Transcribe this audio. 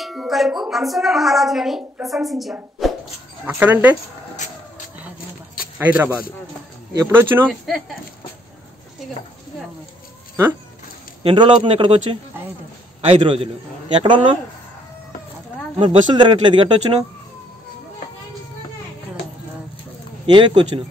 యువకులకు మనసున్న మహారాజులని ప్రశంసించారు. అక్కడంటే హైదరాబాదు. ఎప్పుడు వచ్చినావు? ఎన్ని రోజులు అవుతుంది ఇక్కడికి వచ్చి? 5 రోజులు. ఎక్కడున్నావు? మరి బస్సులు తిరగట్లేదు, గట్టొచ్చును? ఏమి ఎక్కొచ్చును?